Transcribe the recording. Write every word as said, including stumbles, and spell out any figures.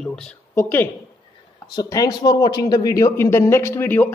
Loads. Okay, so thanks for watching the video. In the next video,